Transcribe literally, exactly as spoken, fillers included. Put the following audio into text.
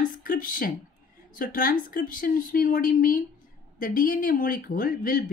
Transcription. So transcription mean what do you mean? The D N A molecule will be